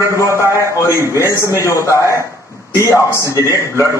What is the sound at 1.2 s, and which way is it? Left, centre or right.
A man's voice, left.